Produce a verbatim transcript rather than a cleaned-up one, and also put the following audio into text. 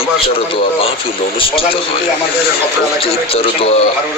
ইফতার ও দোয়া মাহফিল অনুষ্ঠিত হয়। উক্ত ইফতার ও দোয়া।